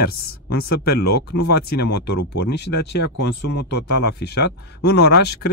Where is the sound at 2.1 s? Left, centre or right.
Left.